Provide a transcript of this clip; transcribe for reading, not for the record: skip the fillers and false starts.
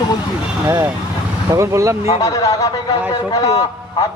হ্যাঁ, তখন বললাম নিয়ে। আমাদের আগামীকালকের খেলা।